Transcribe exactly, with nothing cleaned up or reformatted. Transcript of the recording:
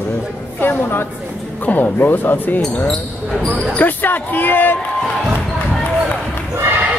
Cam on our team. Come on, bro. It's our team, man. Good shot, kid.